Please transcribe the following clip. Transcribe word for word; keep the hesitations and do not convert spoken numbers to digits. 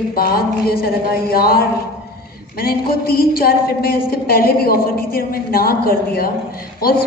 बाद मुझे ऐसा लगा, यार, मैंने इनको तीन चार फिल्में इसके पहले भी ऑफर की थी, उन्होंने ना कर दिया। बहुत।